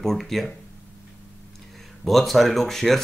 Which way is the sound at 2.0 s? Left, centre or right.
Centre.